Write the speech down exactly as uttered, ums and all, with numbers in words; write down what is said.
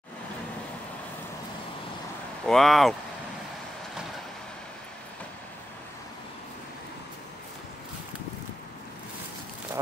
Wow.